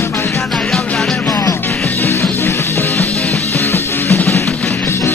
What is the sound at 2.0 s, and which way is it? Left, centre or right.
Music, left.